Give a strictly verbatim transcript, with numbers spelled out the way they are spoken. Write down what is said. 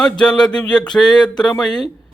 చల దివ్యక్షేత్రమై.